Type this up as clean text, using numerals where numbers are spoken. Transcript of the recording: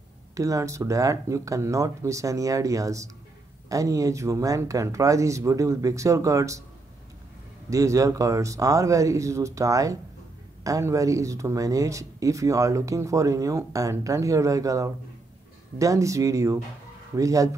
till end so that you cannot miss any ideas. Any age woman can try these beautiful pixie haircuts. These haircuts are very easy to style and very easy to manage. If you are looking for a new and trendy hair dye color, then this video will help.